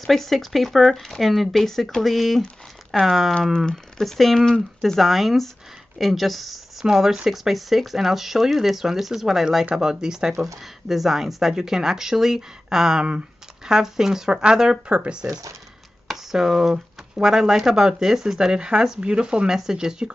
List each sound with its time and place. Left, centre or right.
0.0 s speech: centre
15.2 s speech: right
16.1 s speech: centre